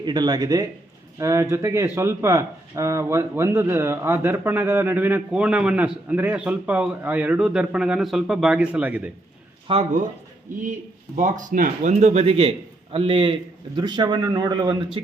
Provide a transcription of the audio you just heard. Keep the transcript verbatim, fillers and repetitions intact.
ಇಡಲಾಗಿದೆ. ಆ, ಜೊತೆಗೆ ಸ್ವಲ್ಪ ಆ, ಒ- ಒಂದು ದ- ಆ ದರ್ಪಣಗಳ ನಡುವಿನ ಕೋನವನ್ನು, ಅಂದರೆ ಸ್ವಲ್ಪ ಆ ಎರಡೂ ದರ್ಪಣಗಳನ್ನು ಸ್ವಲ್ಪ ಬಾಗಿಸಲಾಗಿದೆ. ಹಾಗೂ ಈ ಬಾಕ್ಸ್ನ ಒಂದು ಬದಿಗೆ ಅಲ್ಲಿ ದೃಶ್ಯವನ್ನು ನೋಡಲು ಒಂದು ಚಿಕ್ಕ.